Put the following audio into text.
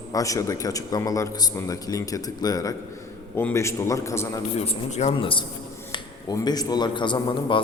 Aşağıdaki açıklamalar kısmındaki linke tıklayarak 15 dolar kazanabiliyorsunuz. Yalnız 15 dolar kazanmanın bazı